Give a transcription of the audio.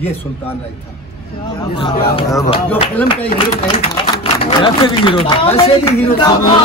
ये सुल्तान राही था जो फिल्म का हीरो नहीं था, वैसे भी हीरो था। वैसे भी हीरो था।